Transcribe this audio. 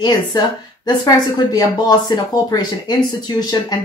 Is this person could be a boss in a corporation institution, and